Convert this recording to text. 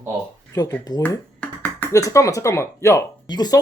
어. 야, 너 뭐해? 야, 잠깐만, 잠깐만. 야, 이거 써?